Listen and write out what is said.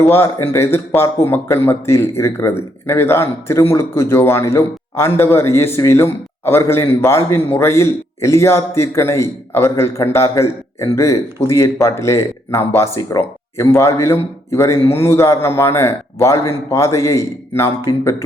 வருவார் என்ற எதிர்பார்ப்பு மக்கள் மத்தியில் இருக்கிறது. எனவேதான் திருமுழுக்கு யோவானிலும் ஆண்டவர் இயேசுவிலும் அவர்களின் வாழ்வின் முறையில் எலியா தீர்க்கனை அவர்கள் கண்டார்கள் என்று புதிய ஏற்பாட்டிலே நாம் வாசிக்கிறோம். எம் வாழ்விலும் இவரின் முன்னுதாரணமான வாழ்வின் பாதையை நாம் பின்பற்றுவோம்.